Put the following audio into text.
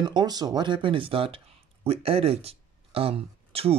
And also what happened is that we added 2.